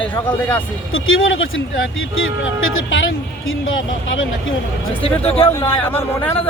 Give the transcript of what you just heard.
সকাল থেকে আসি। তো কি মনে করছেন, টিকিট কি পেতে পারেন কিংবা পাবেন না, কি মনে করছেন? টিকিট তো কেউ নাই, আমার মনে হয় না।